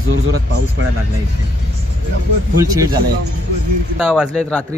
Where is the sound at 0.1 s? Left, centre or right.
Right.